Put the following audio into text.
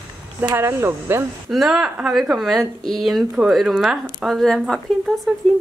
Det her er lobbyen. Nå har vi kommet inn på rommet, og de har pynta så fint.